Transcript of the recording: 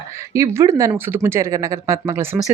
ಈ ವಿಡಿಯೋ ನಾನು ಮುಗಿಸೋದಕ್ಕೆ ಮುಂಚೆ ಯಾರಿಗಾರ ನಕಾರಾತ್ಮಕ ಸಮಸ್ಯೆ.